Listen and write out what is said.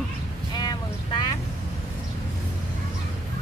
A18.